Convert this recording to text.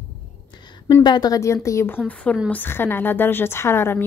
من بعد غادي نطيبهم في فرن مسخن على درجه حرارة.